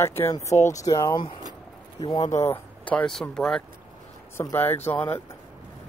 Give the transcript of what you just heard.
Back end folds down. You want to tie some bags on it.